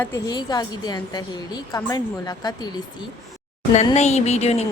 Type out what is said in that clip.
ಮತ್ತು ಹೇಗಾಗಿದೆ ಅಂತ ಹೇಳಿ ಕಮೆಂಟ್ ಮೂಲಕ ತಿಳಿಸಿ. ನನ್ನ ಈ ವಿಡಿಯೋ ನಿಮ್ಗೆ.